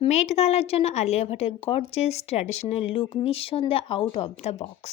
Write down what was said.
মেট গালার জন্য Alia ভাটের gorgeous traditional look নিঃসন্দেহে out of the box.